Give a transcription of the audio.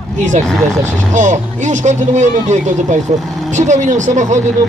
I za chwilę zacznie się. O, i już kontynuujemy bieg, drodzy Państwo. Przypominam, samochody numer